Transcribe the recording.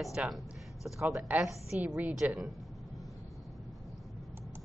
System. So it's called the Fc region.